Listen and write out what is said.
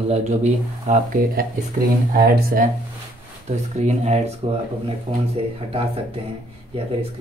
मतलब जो भी आपके स्क्रीन एड्स हैं तो स्क्रीन एड्स को आप अपने फ़ोन से हटा सकते हैं या फिर।